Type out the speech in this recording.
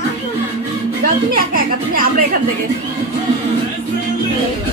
যাও তুমি একা একা, তুমি আমরা এখান থেকে।